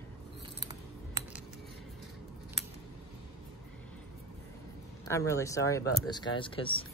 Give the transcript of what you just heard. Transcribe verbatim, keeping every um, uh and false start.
I'm really sorry about this, guys, 'cause